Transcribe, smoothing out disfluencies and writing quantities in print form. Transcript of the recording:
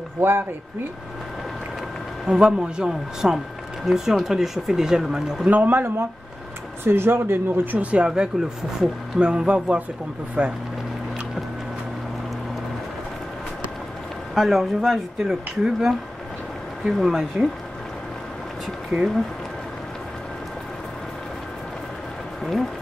Voir et puis on va manger ensemble. Je suis en train de chauffer déjà le manioc. Normalement, ce genre de nourriture, c'est avec le foufou. Mais on va voir ce qu'on peut faire. Alors, je vais ajouter le cube. Cube Maggi. Petit cube. Okay.